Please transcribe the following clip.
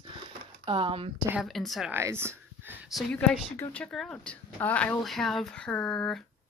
To have inset eyes. So you guys should go check her out. I will have her.